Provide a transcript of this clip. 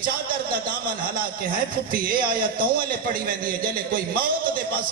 چادر دا دامن ہلا کے، ہیں پھپھی، اے آیت تاں اوں ویلے پڑھی ویندی ہے جیلے کوئی موت دے پاسے۔